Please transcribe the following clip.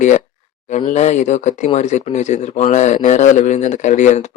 கன்னில் ஏதோ கத்தி மாதிரி செட் பண்ணி வச்சிருந்திருப்பான்ல, நேராக அதில் விழுந்து அந்த கரடி இறந்து.